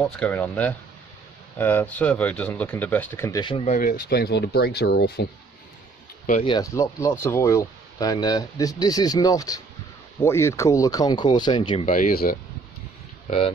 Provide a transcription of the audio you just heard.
What's going on there? Servo doesn't look in the best of condition. Maybe it explains why the brakes are awful. But yes, lots of oil down there. This is not what you'd call the concourse engine bay, is it?